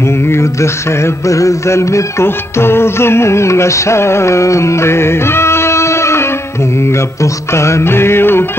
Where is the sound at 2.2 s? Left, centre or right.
Left.